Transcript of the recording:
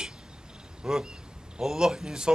Hı. Allah insan.